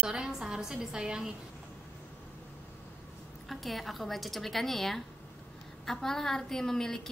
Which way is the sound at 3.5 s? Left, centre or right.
Centre.